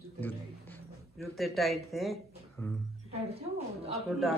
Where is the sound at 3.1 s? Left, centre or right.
Centre.